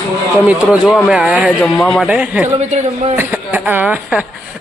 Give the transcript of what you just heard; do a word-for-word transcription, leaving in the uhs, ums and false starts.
તો મિત્રો, જો અમે આયા છે જમવા માટે. ચલો મિત્રો, જમવા. હા.